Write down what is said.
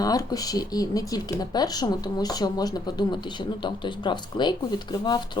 Аркуші, і не тільки на першому, тому що можна подумати, що, ну, там хтось брав склейку, відкривав.